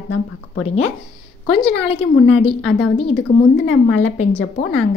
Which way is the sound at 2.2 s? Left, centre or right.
Left.